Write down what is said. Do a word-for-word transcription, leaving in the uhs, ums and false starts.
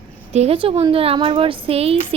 দেখেছো বন্ধুরা, আমার বর সেই।